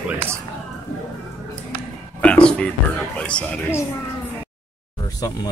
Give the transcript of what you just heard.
Place. Fast food burger place, that is. Or something.